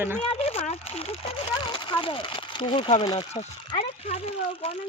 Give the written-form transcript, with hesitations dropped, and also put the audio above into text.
তুমি আগে কুকুরটাকে দাও, খাবে। কুকুর খাবে না। আচ্ছা। আরে খাবে। অনেক।